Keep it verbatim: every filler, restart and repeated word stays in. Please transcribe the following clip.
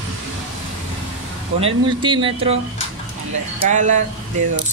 Con el multímetro en la escala de